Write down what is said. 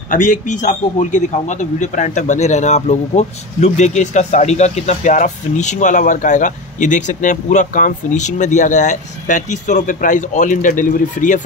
अभी एक पीस आपको खोल के दिखाऊंगा, तो वीडियो पर एंड तक बने रहना आप लोगों को। लुक देखिए इसका साड़ी का कितना प्यारा फिनिशिंग वाला वर्क आएगा। ये देख सकते हैं पूरा काम फिनिशिंग में दिया गया है। 3500 रुपये price, all India delivery free है।